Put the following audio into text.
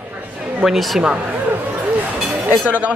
Buenísima. Esto es lo que vamos.